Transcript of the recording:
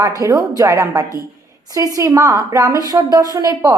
18, Jayrambati. Shri Shri মা রামেশ্বর দর্শনের পর।